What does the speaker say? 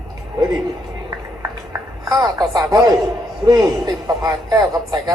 Ready. 5-3ครับ 5-3. ปิ่มประพาแก้วคำใสครับ。